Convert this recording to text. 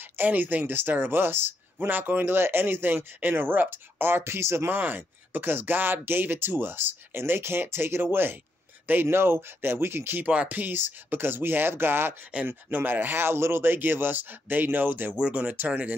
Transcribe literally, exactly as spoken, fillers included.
anything disturb us. We're not going to let anything interrupt our peace of mind because God gave it to us and they can't take it away. They know that we can keep our peace because we have God, and no matter how little they give us, they know that we're gonna turn it